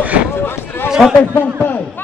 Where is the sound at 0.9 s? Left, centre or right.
Centre.